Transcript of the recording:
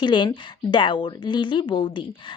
ছিলেন দেওর লিলি বৌদি।